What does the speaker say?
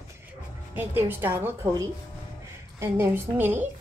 And there's Donald Cody. And there's Minnie.